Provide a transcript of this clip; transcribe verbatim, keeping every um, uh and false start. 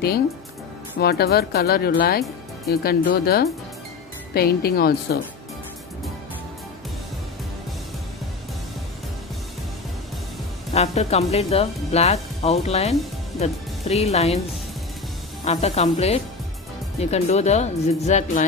Whatever color you like, you can do the painting also. After complete the black outline, the three lines, after complete, you can do the zigzag line.